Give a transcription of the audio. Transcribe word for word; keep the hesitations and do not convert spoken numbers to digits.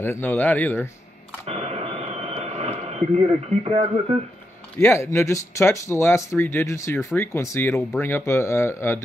I didn't know that either. You can get a keypad with this? Yeah, no, just touch the last three digits of your frequency. It'll bring up a, a, a